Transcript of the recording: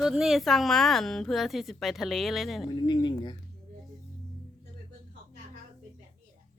ชุดนี้สั่งมาอันเพื่อที่จะไปทะเลเลยเนี่ย มันนิ่งๆเนี่ย จะไปเบิ่งของกาถ้ามันเป็นแบบนี้แหละ